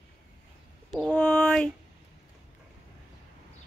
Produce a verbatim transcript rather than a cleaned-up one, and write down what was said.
Ôi.